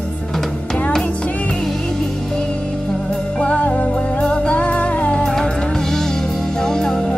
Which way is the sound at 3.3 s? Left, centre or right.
Left.